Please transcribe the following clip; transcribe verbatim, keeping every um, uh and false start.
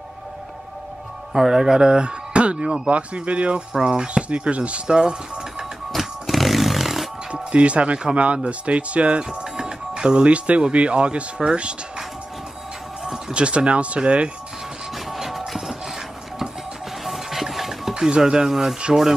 Alright, I got a new unboxing video from Sneakers and Stuff. These haven't come out in the States yet. The release date will be August first. It just announced today. These are them uh, Jordan.